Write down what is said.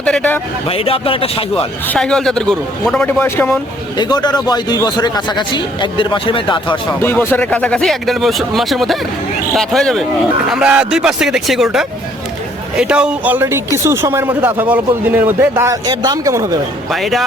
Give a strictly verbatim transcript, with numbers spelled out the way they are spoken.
এটা? ভাই, এটা আপনার একটা শাহিওয়াল। শাহিওয়াল জাতের গরু। মোটামুটি বয়স কেমন? এগোটারও বয়স দুই বছরের কাছাকাছি, এক দেড় মাসের মধ্যে দাঁত হওয়ার সম্ভাবনা। দুই বছরের কাছাকাছি, এক দেড় বছর- মাসের মধ্যে দাঁত হয়ে যাবে। আমরা দুই পাশ থেকে দেখছি এই গরুটা, এটাও অলরেডি কিছু সময়ের মধ্যে দাঁত হবে, অল্প দিনের মধ্যে। দা- এর দাম কেমন হবে ভাই? ভাই, এটা।